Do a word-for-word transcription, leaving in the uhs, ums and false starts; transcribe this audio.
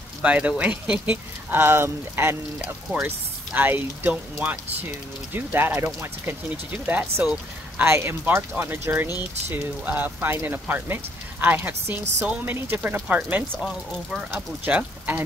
by the way. Um, and of course, I don't want to do that. I don't want to continue to do that. So I embarked on a journey to uh, find an apartment. I have seen so many different apartments all over Abuja, and